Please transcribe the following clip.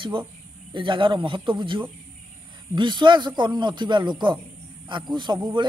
ଆସିବ, ଏ ଜାଗାର ମହତ୍ତ୍ୱ ବୁଝିବ। ବିଶ୍ୱାସ କରୁନଥିବା ଲୋକ ଆକୁ ସବୁବେଳେ।